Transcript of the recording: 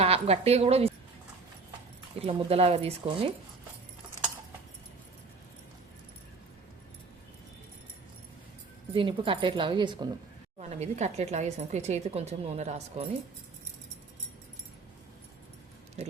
గట్టిగా కూడా ఇట్లా ముద్దలాగా తీసుకొని దీన్ని ఇప్పుడు కట్లెట్లాగా చేసుకుందాం. మనం ఇది కట్లెట్లాగా చేసుకుందాం. చేతి కొంచెం నూనె రాసుకొని.